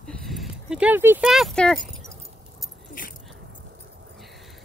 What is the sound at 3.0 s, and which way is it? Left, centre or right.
Dog, left.